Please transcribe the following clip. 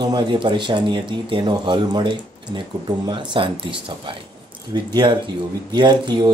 જે પરેશાની હતી તેનો હલ મળે અને કુટુંબમાં શાંતિ સ્થપાય. વિદ્યાર્થીઓ.